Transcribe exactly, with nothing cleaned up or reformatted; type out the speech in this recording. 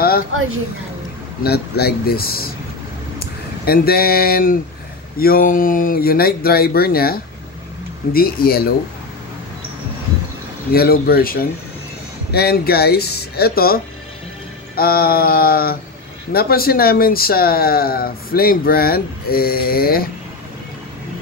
Original. Not like this. And then, yung Unite driver niya, hindi yellow. Yellow version. And guys, eto, ah, uh, napansin namin sa Flame brand, eh,